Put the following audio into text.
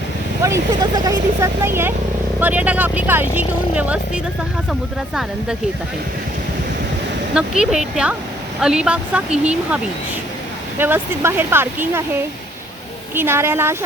पण इथे तसं काही दिसत नाही आहे. पर्यटक आपली काळजी घेऊन व्यवस्थित असा हा समुद्राचा आनंद घेत आहे. नक्की भेट द्या अलिबागचा किहीम हा बीच. व्यवस्थित बाहेर पार्किंग आहे, किनाऱ्याला अशा.